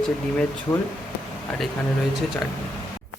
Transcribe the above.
ডিমের ঝোল, আর এখানে রয়েছে চাটনি।